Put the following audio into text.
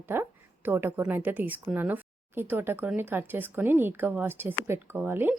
తోటకూరను అయితే తీసుకున్నాను. ఈ తోటకూరని కట్ చేసుకొని నీట్గా వాష్ చేసి పెట్టుకోవాలి.